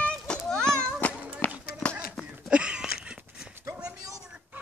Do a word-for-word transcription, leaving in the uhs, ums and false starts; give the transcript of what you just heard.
Whoa. Riding right in front of Matthew. Don't run me over.